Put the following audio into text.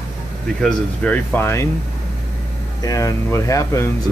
because it's very fine. And what happens